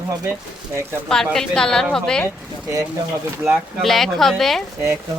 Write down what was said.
হবে একটা। Purple colour হবে। একটা হবে ব্ল্যাক কালার। Black হবে। একটা।